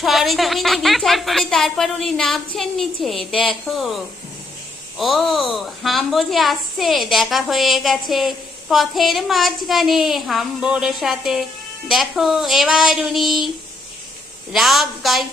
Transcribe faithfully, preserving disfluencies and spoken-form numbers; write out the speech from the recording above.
সরেজমিনে বিচার করে তারপর উনি নামছেন নিচে। দেখো, ও হাম্বো যে আসছে, দেখা হয়ে গেছে পথের মাঝখানে হাম্বোর সাথে। দেখো এবার উনি রাগ গাই।